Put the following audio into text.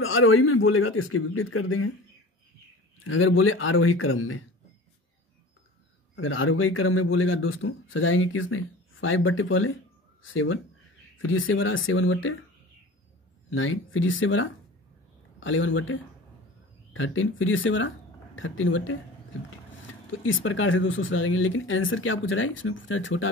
आरोही में बोलेगा तो इसके विपरीत कर देंगे। अगर बोले आरोही क्रम में, अगर आरोही क्रम में बोलेगा दोस्तों सजाएंगे किसने, 5 बटे पहले 7, फिर इससे बड़ा 7 बटे 9, फिर इससे बड़ा 11 बटे 13, फिर इससे बड़ा 13 बटे 15। तो इस प्रकार से दोस्तों सजा देंगे। लेकिन आंसर क्या पूछ रहा है इसमें, पूछ रहा है छोटा।